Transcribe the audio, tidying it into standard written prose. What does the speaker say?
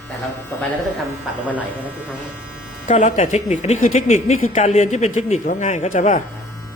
แต่เราต่อไปเราก็ต้องทำปัดลงมาหน่อยใช่ไหมทุกครั้ง ก็แล้วแต่เทคนิค อันนี้คือเทคนิคนี่คือการเรียนที่เป็นเทคนิคแล้วง่ายเข้าใจป่ะ